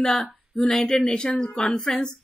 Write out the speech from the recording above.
The United Nations Conference.